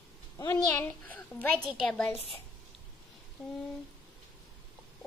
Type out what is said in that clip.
Onion, vegetables.